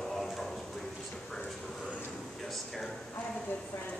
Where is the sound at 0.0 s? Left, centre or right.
Centre.